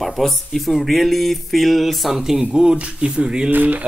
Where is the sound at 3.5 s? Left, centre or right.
Right.